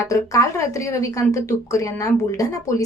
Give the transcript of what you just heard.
मात्र काल रात्री रविकांत तुपकर यांना बुलढाणा पोलीस.